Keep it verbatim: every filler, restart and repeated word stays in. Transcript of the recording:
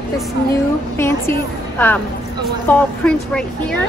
This new fancy um, fall print right here.